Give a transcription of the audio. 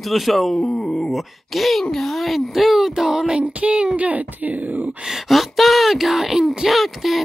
To the show. Gengar and Doodle and Kinga too. Wataga and Jack.